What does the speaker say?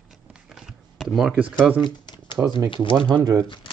DeMarcus Cousins, Cosmic to 100.